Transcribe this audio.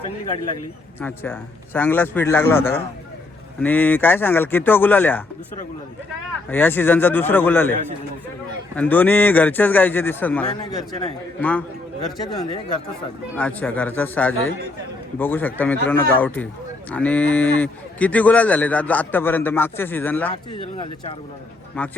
चांगली गाडी लागली. अच्छा, चांगला स्पीड लागला होता का? आणि काय सांगाल, कितवा गुलाल या? दुसरा गुलाल. या सीझनचा दुसरा गुलाल आहे आणि दोन्ही घरच्याच गायचे दिसतात मला. नाही, घरचे नाही. मग? घरचेच म्हणजे घरचाच साज. अच्छा, घरचाच साज आहे. बघू शकता मित्रांनो, गावठी. आणि किती गुलाल झाले आज आत्तापर्यंत मागच्या सीझनला? मागच्या सीझन झाले चार गुलाल. मागच्या.